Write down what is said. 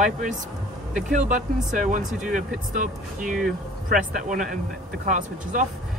Wipers, the kill button, so once you do a pit stop, you press that one and the car switches off.